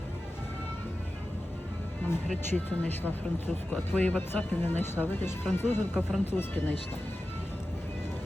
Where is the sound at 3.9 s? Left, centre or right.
Left.